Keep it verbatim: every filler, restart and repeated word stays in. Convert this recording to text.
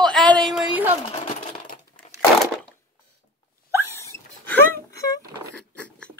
Er det en, man lige har?